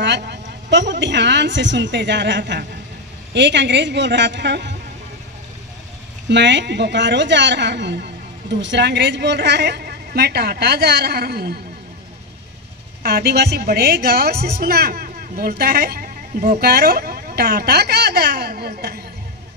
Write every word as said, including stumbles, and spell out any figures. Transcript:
बात बहुत ध्यान से सुनते जा रहा था। एक अंग्रेज बोल रहा था, मैं बोकारो जा रहा हूँ। दूसरा अंग्रेज बोल रहा है, मैं टाटा जा रहा हूँ। आदिवासी बड़े गौर से सुना, बोलता है, बोकारो टाटा का आधार बोलता है।